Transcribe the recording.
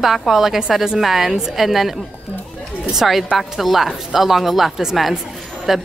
Back wall, like I said, is men's, and then, sorry, back to the left, along the left is men's. The